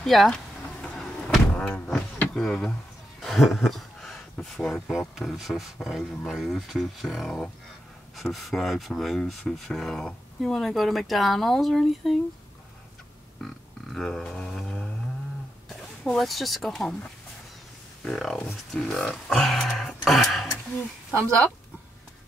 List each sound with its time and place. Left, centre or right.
0.0 s speech: centre
0.9 s vehicle: centre
1.5 s thunk: centre
2.3 s speech: centre
3.2 s a sound: centre
4.9 s speech: centre
13.4 s a sound: centre
16.1 s speech: centre
18.0 s speech: centre